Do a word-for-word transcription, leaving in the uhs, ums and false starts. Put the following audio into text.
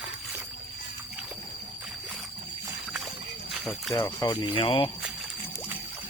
ข้าวเจ้าข้าวเหนียว